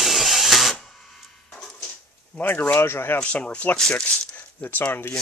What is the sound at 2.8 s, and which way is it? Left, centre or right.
Speech, left.